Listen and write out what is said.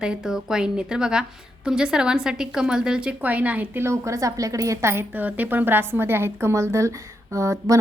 येतं कॉईनने. तर बघा, तुमच्या सर्वांसाठी कमलदलचे कॉईन आहेत, ते लवकरच आपल्याकडे येत आहेत. ते पण ब्रासमध्ये आहेत. कमलदल.